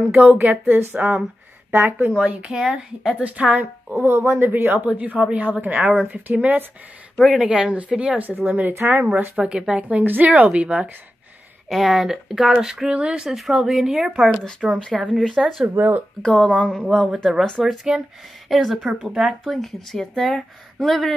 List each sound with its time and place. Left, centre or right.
0.5 s a woman's voice: right
1.7 s speech: right
2.1 s speech: centre
3.2 s a woman's voice: right
3.9 s speech: right
4.7 s a woman's voice: right
7.3 s speech: centre
8.3 s a woman's voice: right
9.4 s a woman's voice: centre
11.7 s speech: centre
15.7 s speech: right
16.2 s speech: centre
17.9 s speech: centre
18.5 s speech: centre